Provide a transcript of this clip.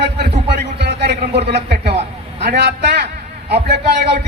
तरी सुपारी घेऊन सगळा कार्यक्रम करतो, लक्षात ठेवा. आणि आता आपल्या काळेगावची.